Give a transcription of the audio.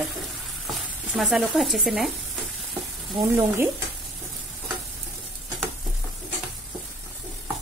इस मसालों को अच्छे से मैं भून लूंगी।